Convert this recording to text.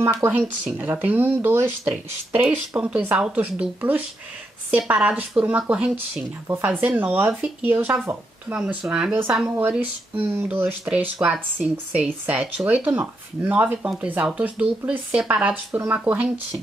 Uma correntinha. Já tem 1, 2, 3. 3 pontos altos duplos separados por uma correntinha. Vou fazer 9 e eu já volto. Vamos lá, meus amores. 1, 2, 3, 4, 5, 6, 7, 8, 9. 9 pontos altos duplos separados por uma correntinha.